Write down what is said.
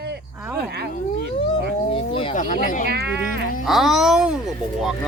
เอา โอ้ยจะหันให้ดีๆนะ เอ้าบ่บอกเนาะ